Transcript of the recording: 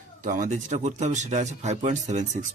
তো আমাদের যেটা করতে হবে সেটা আছে 5.76।